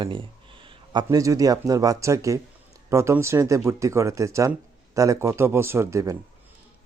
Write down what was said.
নিয়ে। আপনি যদি আপনার বাচ্চাকে প্রথম শ্রেণীতে ভর্তি করাতে চান, তাহলে কত বছর দেবেন?